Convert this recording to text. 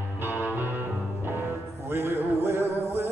Well, well, well.